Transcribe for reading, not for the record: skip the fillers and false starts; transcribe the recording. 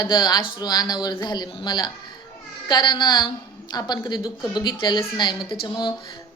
अश्रू अनावर झाले मग मला, कारण आपण कधी दुःख बघितलेलंच नाही, मग त्याच्यामुळं.